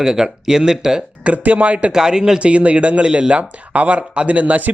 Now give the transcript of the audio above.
എന്നിട്ട് കൃത്യമായിട്ട് കാര്യങ്ങൾ ചെയ്യുന്ന ഇടങ്ങളിലെല്ലാം അവർ അതിനെ.